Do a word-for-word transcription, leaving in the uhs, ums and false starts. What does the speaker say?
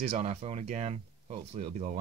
Is on our phone again. Hopefully it'll be the